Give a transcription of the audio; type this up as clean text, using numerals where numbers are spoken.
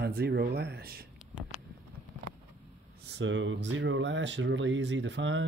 Zero lash. So zero lash is really easy to find.